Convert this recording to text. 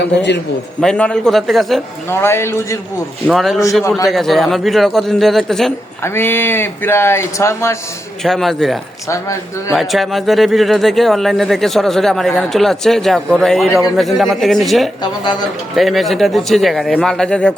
উজিরপুর। ভাই, নড়াইল কোথা থেকে আছে? নড়াইল উজিরপুর। নড়াইল উজিরপুর থেকে আছে। আমার ভিডিওটা কতদিন ধরে দেখতেছেন? আমি প্রায় 6 মাস। 6 মাস ধরে। 6 মাস ধরে। ভাই, 6 মাস ধরে ভিডিওটা দেখে অনলাইনে দেখে সরাসরি আমার এখানে চলে আসছে। যা করে এই রকম মেশিনটা আমার থেকে নিচ্ছে। তারপর দাদার তো এই মেশিনটা দিচ্ছি যেখানে এই মালটা যাতে।